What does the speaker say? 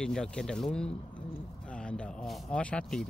Ntsaws kiag ntawm lub, ntawm ob sab tis.